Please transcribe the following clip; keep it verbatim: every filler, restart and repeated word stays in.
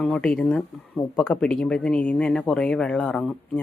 അങ്ങോട്ട് ഇരുന്ന് ഉപ്പൊക്കെ പിടിക്കുമ്പോഴത്തേന് ഇതിൽ നിന്ന് തന്നെ കുറേ വെള്ളം ഇറങ്ങും.